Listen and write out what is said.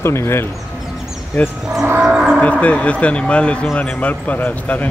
Nivel. Este animal es un animal para estar en